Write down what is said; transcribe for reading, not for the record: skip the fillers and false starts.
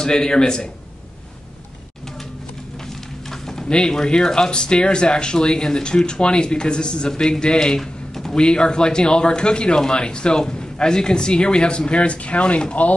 Today that you're missing? Nate, we're here upstairs actually in the 220s because this is a big day. We are collecting all of our cookie dough money. So as you can see here, we have some parents counting all